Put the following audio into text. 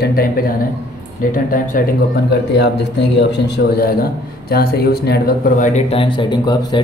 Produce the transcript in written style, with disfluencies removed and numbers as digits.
And time पे जाना है। Date and time setting open करते ही आप देखते हैं कि ऑप्शन शो हो जाएगा, जहाँ से use network provided time setting को आप सेट।